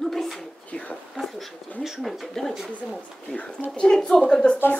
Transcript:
Ну присядьте. Тихо. Послушайте, не шумите. Давайте без эмоций. Тихо. Смотрите. Телецова когда спасали.